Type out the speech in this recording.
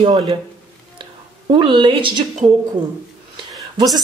Olha, o leite de coco. Você